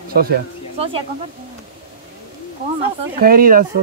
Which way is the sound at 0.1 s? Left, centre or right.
Right.